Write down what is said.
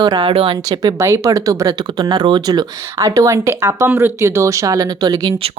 రాడో అని చెప్పి భయపడుతూ బ్రతుకుతున్న రోజులు. అటువంటి అపమృత్యు దోషాలను తొలగించు.